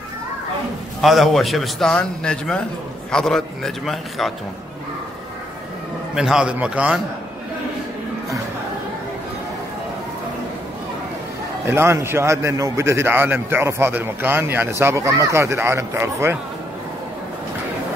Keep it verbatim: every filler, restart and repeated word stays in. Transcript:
هذا هو شبستان نجمة، حضرة نجمة خاتون. من هذا المكان الآن شاهدنا أنه بدأت العالم تعرف هذا المكان، يعني سابقا ما كانت العالم تعرفه.